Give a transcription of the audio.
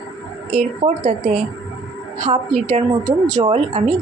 এরপর তাতে half litre মতন জল আমি।